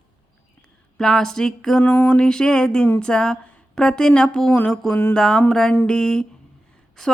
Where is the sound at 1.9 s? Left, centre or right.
Left.